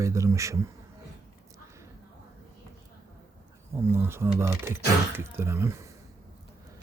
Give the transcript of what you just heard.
Kaydırmışım. Ondan sonra daha tek deliklik dönemim.